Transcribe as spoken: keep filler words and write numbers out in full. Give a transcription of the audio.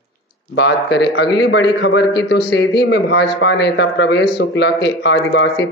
बात करें अगली बड़ी खबर की तो सीधी में भाजपा नेता प्रवेश शुक्ला के आदिवासी।